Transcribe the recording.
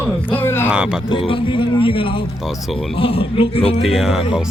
5 ประตูต่อ 0 ลูกที่ 5 ของ